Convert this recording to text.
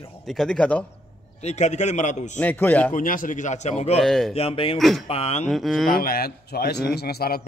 33 toh? 33.500. Nego ya? Negonya sedikit saja, monggo. Yang pengen mobil Jepang, Starlet, soalnya seneng-seneng Starlet.